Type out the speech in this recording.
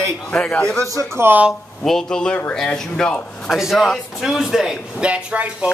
Hey, guys. Give us a call. We'll deliver, as you know. Today is Tuesday. That's right, folks.